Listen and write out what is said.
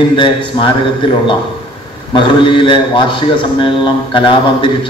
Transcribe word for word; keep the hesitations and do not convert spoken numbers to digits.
സ്മാരകത്തിലുള്ള മെഹ്റലിയിലെ വാർഷിക സമ്മേളനം കലാപന്തരീക്ഷ.